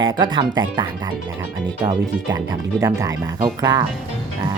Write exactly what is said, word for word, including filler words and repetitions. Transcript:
แต่ก็ทำแตกต่างกันนะครับ อันนี้ก็วิธีการทำที่พี่ตั้มถ่ายมาคร่าวๆอ่า